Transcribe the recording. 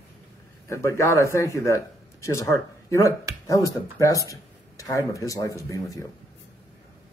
But God, I thank you that she has a heart. You know what? That was the best time of his life, was being with you.